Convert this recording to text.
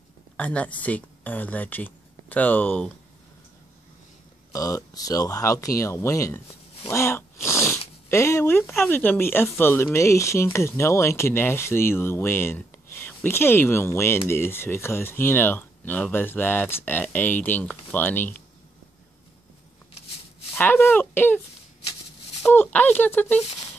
I'm not sick or allergic. So how can y'all win? Well, we're probably gonna be up for elimination because no one can actually win. We can't even win this because, you know, none of us laughs at anything funny. How about if... Oh, I got something.